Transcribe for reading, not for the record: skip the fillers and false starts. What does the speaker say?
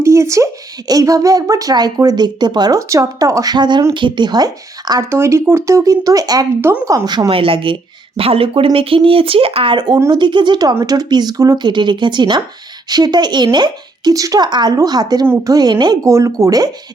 দিয়েছি। এইভাবে একবার ট্রাই করে দেখতে পারো, চপটা অসাধারণ খেতে হয় আর তৈরি করতেও কিন্তু একদম কম সময় লাগে। ভালো করে মেখে নিয়েছি। আর অন্যদিকে যে টমেটোর পিসগুলো কেটে রেখেছিলাম সেটা এনে কিছুটা আলু হাতের মুঠোয় এনে গোল করে।